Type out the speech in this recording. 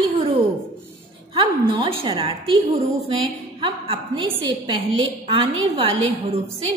हुरूफ। हम 9 शरारती हुरूफ हैं। हम अपने से पहले आने वाले हुरूफ से।